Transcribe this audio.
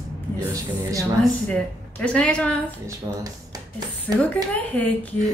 よろしくお願いします。マジでよろしくお願いします。お願いします。すごくない？平気。